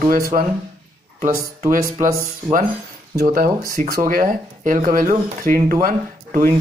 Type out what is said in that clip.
2s1 plus 2s plus 1 जो होता है वो 6 हो गया है। L का वैल्यू 3 into 1 2।